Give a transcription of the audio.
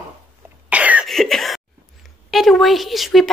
Anyway, he's.